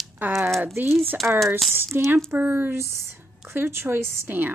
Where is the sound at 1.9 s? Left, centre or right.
Right.